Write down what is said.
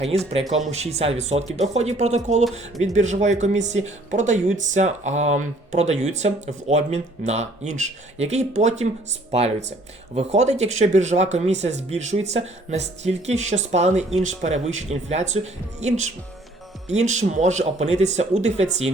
Механізм, при якому 60% доходів протоколу від біржової комісії продаються в обмін на INJ, який потім спалюється. Виходить, якщо біржова комісія збільшується настільки, що спалений INJ перевищить інфляцію, INJ може опинитися у дефляційному.